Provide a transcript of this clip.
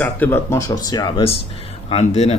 بتبقى 12 ساعة بس عندنا.